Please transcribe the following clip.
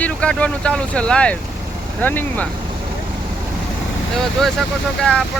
જીરું કાઢવાનું ચાલુ છે લાઈવ રનિંગમાં. તમે જોઈ શકો છો કે આ.